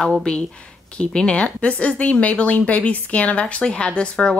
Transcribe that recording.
I will be keeping it. This is the Maybelline Baby Skin. I've actually had this for a